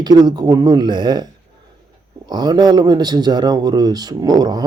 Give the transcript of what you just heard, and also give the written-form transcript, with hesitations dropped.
அடிக்கிறதுக்கு ஒன்றும் இல்லை. ஆனாலும் என்ன செஞ்சாராம், ஒரு சும்மா ஒரு.